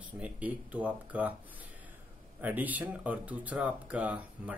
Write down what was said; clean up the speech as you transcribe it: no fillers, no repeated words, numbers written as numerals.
उसमें एक तो आपका एडिशन और दूसरा आपका।